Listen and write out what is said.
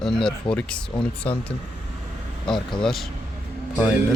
Önler Forix 13 santim. Arkalar Pioneer.